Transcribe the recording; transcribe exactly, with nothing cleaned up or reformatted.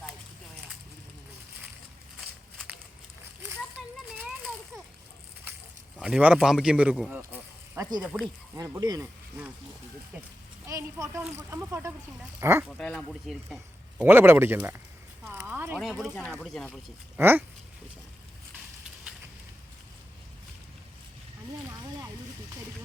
இவ மேல இருக்கு. அனிவாரம் பாம்பு கீம்பு இருக்கும். ஓ ஓ வச்சு இதை புடி, எனக்கு புடி, என்ன ஆ இருக்கேன். ஏய், நீ போட்டோ ஒன்று போட்டு, அம்மா போட்டோ பிடிச்சிங்களா? ஆ. ஃபோட்டோ எல்லாம் பிடிச்சி இருக்கேன். உங்களை எப்படி பிடிக்கல? பாரு. உடனே பிடிச்சேன், நான் பிடிச்சேன், நான் பிடிச்சேன். ஆ. பிடிச்சேன். அண்ணியா, நாங்களே ஐநூறு பிச்சை எடுக்கிறோம்.